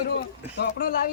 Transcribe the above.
ઢોકણું લાવી.